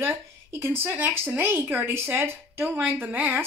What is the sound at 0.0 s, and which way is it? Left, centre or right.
A woman's voice, right.